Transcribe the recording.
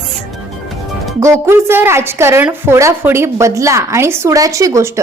गोकुळचं राजकारण फोडाफोडी, बदला आणि सुडाची गोष्ट.